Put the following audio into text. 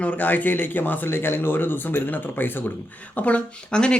അവർക്ക് ആഴ്ചയിലേക്ക്, മാസത്തിലേക്ക്, അല്ലെങ്കിൽ ഓരോ ദിവസം വരുന്നതിന് അത്ര പൈസ കൊടുക്കും. അപ്പോൾ അങ്ങനെ.